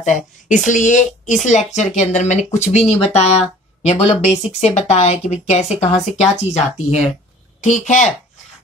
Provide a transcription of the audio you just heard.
है। इसलिए इस लेक्चर के अंदर मैंने कुछ भी नहीं बताया, या बोलो बेसिक से बताया कि भाई कैसे कहां से क्या चीज आती है, ठीक है।